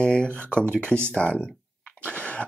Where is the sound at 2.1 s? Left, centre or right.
Left.